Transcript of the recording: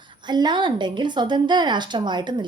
അല്ലാന്നുണ്ടെങ്കിൽ സ്വതന്ത്ര രാഷ്ട്രമായിട്ട്.